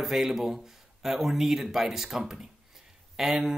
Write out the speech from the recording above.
Available or needed by this company. And